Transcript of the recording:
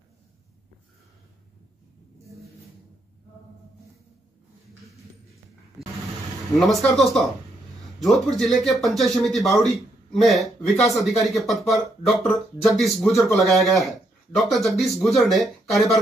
नमस्कार दोस्तों, जोधपुर जिले के पंचायत समिति बावड़ी में विकास अधिकारी के पद पर डॉक्टर जगदीश गुर्जर को लगाया गया है। डॉक्टर जगदीश गुर्जर ने कार्यभार।